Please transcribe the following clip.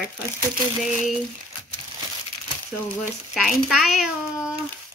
Breakfast ko today. So, kain tayo!